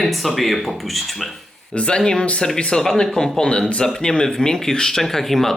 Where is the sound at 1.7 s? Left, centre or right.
Left.